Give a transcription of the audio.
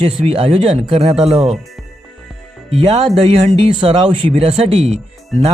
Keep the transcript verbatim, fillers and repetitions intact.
यशस्वी आयोजन करण्यात आलं. या दहीहंडी सराव शिबिरासाठी.